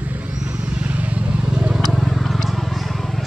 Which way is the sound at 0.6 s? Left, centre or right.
Right.